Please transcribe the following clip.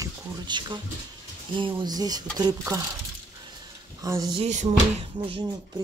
Курочка. И вот здесь вот рыбка. А здесь мой муженек.